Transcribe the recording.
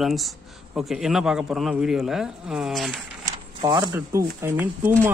Friends, okay, என்ன பார்க்க போகிறோம்னா வீடியோவில் part 2, I mean 2.